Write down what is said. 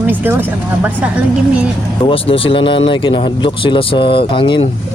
Mis gawas ang mga basa lagi mi. Gawas daw sila, nanay, kinahadlok sila sa hangin.